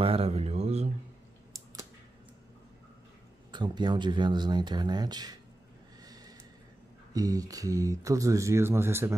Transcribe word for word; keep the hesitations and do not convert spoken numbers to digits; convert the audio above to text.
Maravilhoso, campeão de vendas na internet, e que todos os dias nós recebemos.